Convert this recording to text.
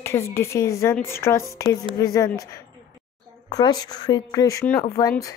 His decisions, trust His visions. Trust Sri Krishna once.